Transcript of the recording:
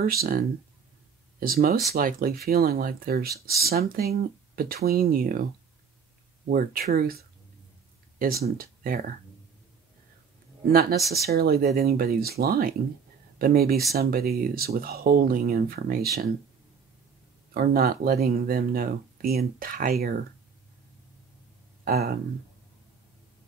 Person is most likely feeling like there's something between you where truth isn't there. Not necessarily that anybody's lying, but maybe somebody's withholding information or not letting them know the entire